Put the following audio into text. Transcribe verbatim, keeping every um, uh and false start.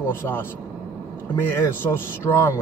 Sauce. I mean, it is so strong.